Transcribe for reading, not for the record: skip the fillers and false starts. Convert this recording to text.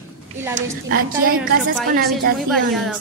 Y la vestimenta de Aquí hay casas con nuestro país es muy variada. habitaciones.